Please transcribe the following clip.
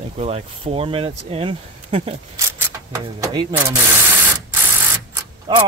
I think we're like 4 minutes in. Here we go, 8 millimeter. Oh,